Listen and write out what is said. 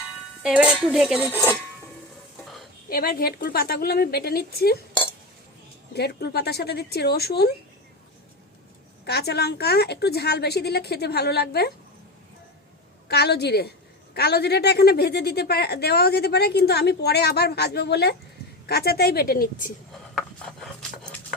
এবার একটু ঢেকে দিচ্ছি। এবার ঘেটকুল পাতাগুলো আমি বেটে নিচ্ছি। ঘেটকুল পাতার সাথে দিচ্ছি রসুন, কাঁচা লঙ্কা, একটু ঝাল বেশি দিলে খেতে ভালো লাগবে। কালো জিরে, কালো জিরেটা এখানে ভেজে দিতে দেওয়াও যেতে পারে, কিন্তু আমি পরে আবার ভাজবো বলে কাঁচাতেই বেটে নিচ্ছি।